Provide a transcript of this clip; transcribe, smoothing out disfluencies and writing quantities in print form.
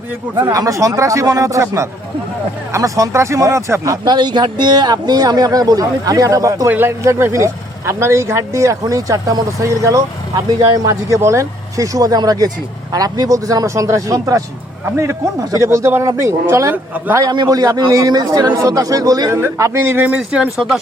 আমরা সন্ত্রাসী মনে হচ্ছে আপনার? আমরা সন্ত্রাসী মনে হচ্ছে আপনার? আপনার এই ঘাট দিয়ে আপনি, আমি আপনাকে বলি, আমি আপনার বক্তব্য, let me finish. আপনার এই ঘাট দিয়ে এখনই চারটা মোটরসাইকেল গেল, আপনি যাই মাঝিকে বলেন, সেই সুবাদে আমরা গেছি, আর আপনি বলতেছেন আমরা সন্ত্রাসী। সন্ত্রাসী? আপনি এটা কোন ভাষা? এটা বলতে পারেন আপনি? চলেন ভাই, আমি বলি, আপনি নির্বাহী ম্যাজিস্ট্রেট, আমি শ্রদ্ধার সহিত বলি, আপনি নির্বাহী ম্যাজিস্ট্রেট, আমি শ্রদ্ধা।